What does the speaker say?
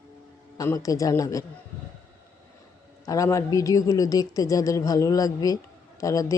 আমাকে জানাবেন। আর আমার ভিডিওগুলো দেখতে যাদের ভালো লাগবে তারা।